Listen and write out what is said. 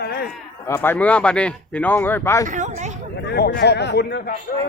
ไปเมือบัดนี้ พี่น้องเอ้ย ไป ขอบพระคุณนะครับ